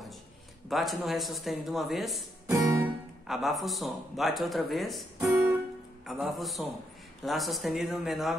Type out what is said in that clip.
Bate no Ré sustenido uma vez, abafa o som. Bate outra vez, abafa o som. Lá sustenido menor.